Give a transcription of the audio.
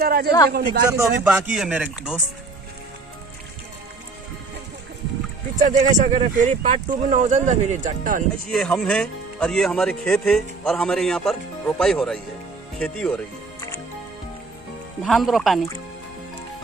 Picture तो अभी बाकी है मेरे दोस्त। पिक्चर देखाइसकेर फेरि पार्ट 2 पनि आउँछ नि त फेरि झट्ट। ये हम है और ये हमारे खेत है और हमारे यहाँ पर रोपाई हो रही है, खेती हो रही है, धान रोपानी।